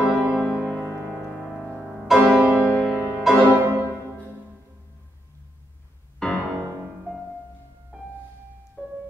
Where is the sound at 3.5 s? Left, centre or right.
Right.